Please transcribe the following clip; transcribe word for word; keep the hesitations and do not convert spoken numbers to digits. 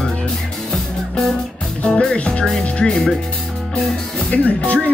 It's a very strange dream, but in the dream.